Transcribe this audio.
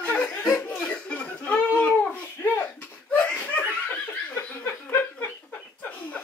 Oh, shit.